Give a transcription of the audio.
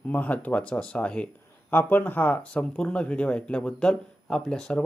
महत्त्वाचं असं आहे. आपण हा संपूर्ण व्हिडिओ ऐकल्याबद्दल आपल्या सर्व.